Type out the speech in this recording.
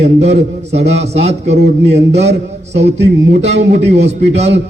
અંદર 7.5 કરોડની અંદર સૌથી મોટામાં મોટી હોસ્પિટલ.